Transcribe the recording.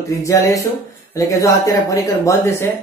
ત્રિજ્યા લેશું. એટલે કે જો અત્યારે પરિકર બંધ છે.